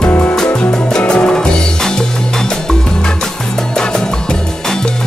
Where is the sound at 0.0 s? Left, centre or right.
Left.